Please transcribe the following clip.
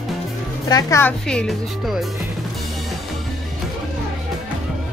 Pra cá, filhos, os todos.